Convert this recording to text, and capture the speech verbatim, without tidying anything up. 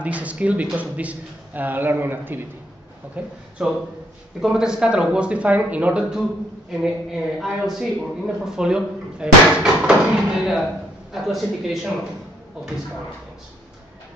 This skill because of this uh, learning activity. Okay, so the competence catalog was defined in order to, in a, a I L C or in a portfolio, uh, facilitate a, a classification of, of these kind of things.